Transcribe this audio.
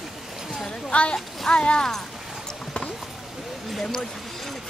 아야, 아야. 응? 내 머리 자꾸.